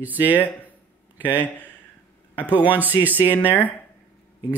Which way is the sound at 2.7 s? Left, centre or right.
Right.